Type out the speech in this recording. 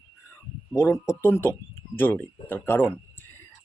Boron অত্যন্ত জরুরি, তার কারণ।